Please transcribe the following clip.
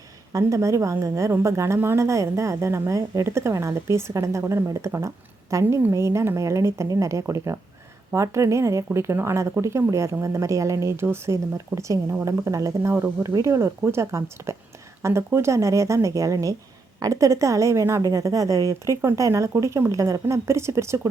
அந்த மாதிரி வாங்குங்க. ரொம்ப கனமானதாக இருந்தால் அதை நம்ம எடுத்துக்க வேணாம். அந்த பீஸ் கிடந்தால் கூட நம்ம எடுத்துக்கணும். தண்ணி மெயினாக நம்ம இளநீ தண்ணி நிறையா குடிக்கணும். வாட்டர்லேயே நிறையா குடிக்கணும். ஆனால் அதை குடிக்க முடியாதவங்க இந்த மாதிரி இளநீ ஜூஸு இந்த மாதிரி குடிச்சிங்கன்னா உடம்புக்கு நல்லது. நான் ஒரு வீடியோவில் ஒரு கூஜா காமிச்சிருப்பேன். அந்த கூஜா நிறையா தான் இன்றைக்கி இளநீ. அடுத்தடுத்து அலைய வேணாம் அப்படிங்கிறதுக்கு அதை ஃப்ரீக்வெண்ட்டாக என்னால் குடிக்க முடியலங்கிறப்ப நான் பிரித்து பிரித்து.